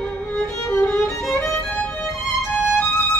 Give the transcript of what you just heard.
(no speech)